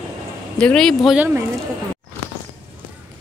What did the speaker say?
देख रहे हो ये बहुत ज़्यादा मेहनत का काम।